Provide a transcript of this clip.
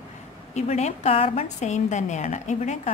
ഇവിടെയും carbon same തന്നെയാണ്, ഇവിടെയും.